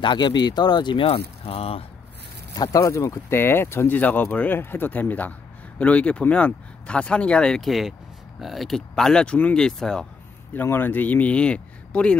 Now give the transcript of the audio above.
낙엽이 떨어지면 다 떨어지면 그때 전지 작업을 해도 됩니다. 그리고 이렇게 보면 다 사는 게 아니라 이렇게 말라 죽는 게 있어요. 이런 거는 이제 이미 뿌리.